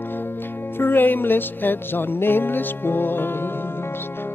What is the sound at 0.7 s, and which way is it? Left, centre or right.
Music, left.